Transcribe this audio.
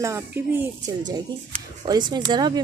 आपकी भी चल जाएगी। और इसमें ज़रा भी।